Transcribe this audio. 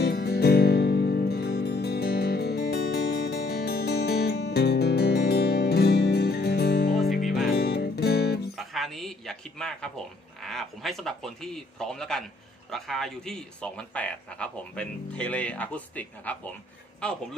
โอ้เสียงดีมาก ราคานี้อย่าคิดมากครับผม ผมให้สำหรับคนที่พร้อมแล้วกัน ราคาอยู่ที่ 2,800นะครับผม เป็น Tele อะคูสติกนะครับผม เอ้าผม